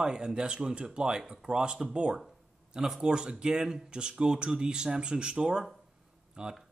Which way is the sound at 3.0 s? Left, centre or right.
Centre.